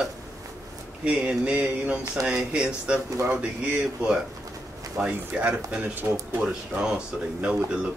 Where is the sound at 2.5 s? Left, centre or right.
Centre.